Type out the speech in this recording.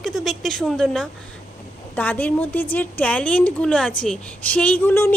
তো দেখতে সুন্দর না, তাদের মধ্যে যে ট্যালেন্টগুলো আছে সেইগুলো।